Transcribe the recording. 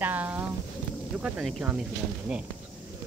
た。よかったね、今日雨降らんでね。